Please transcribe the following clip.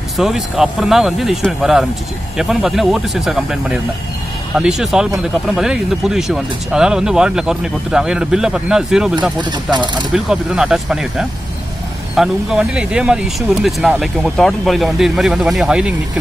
சர்வீஸ்க்கு அப்புறம் தான் வந்து இந்த இஷ்யூ எனக்கு வர ஆரம்பிச்சிச்சு. எப்போன்னு பார்த்தீங்கன்னா ஓட்டு சென்சார் கம்ப்ளைண்ட் பண்ணியிருந்தேன். அந்த இஷ்யூ சால்வ் பண்ணதுக்கப்புறம் பார்த்தீங்கன்னா இந்த புது இஷ்யூ வந்துச்சு. அதனால வந்து வாரண்டியில் கவர் பண்ணி கொடுத்துட்டாங்க. என்னோட பில்லை பார்த்தீங்கன்னா ஜீரோ பில் தான் போட்டு கொடுத்தாங்க. அந்த பில் காப்பி கூட நான் அட்டாச் பண்ணியிருக்கேன். அண்ட் உங்கள் வண்டியில் இதே மாதிரி இஷ்யூ இருந்துச்சுன்னா, லைக் உங்கள் த்ராட்டில் பாடியில் வந்து இது மாதிரி வந்து வண்டி ஹைலிங் நிற்கல.